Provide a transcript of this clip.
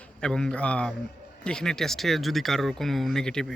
এবং এখানে টেস্টে যদি কারোর কোনো নেগেটিভ।